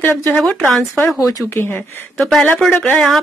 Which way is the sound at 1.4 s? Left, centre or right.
Left.